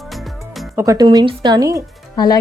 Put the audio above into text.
ఒక 2 మినిట్స్ కానీ అలాగే.